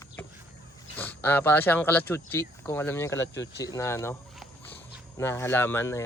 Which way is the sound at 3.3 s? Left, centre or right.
Left.